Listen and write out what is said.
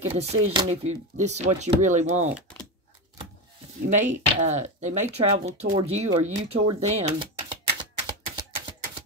A decision if this is what you really want. They may travel toward you or you toward them.